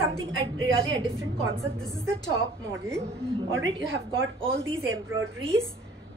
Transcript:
Something really a different concept. This is the top model. Alright, you have got all these embroideries.